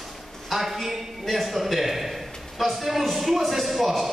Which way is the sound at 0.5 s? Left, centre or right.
Centre.